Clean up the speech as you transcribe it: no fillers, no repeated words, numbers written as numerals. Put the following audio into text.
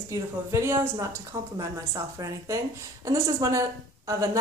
Beautiful videos, not to compliment myself or anything. And this is one of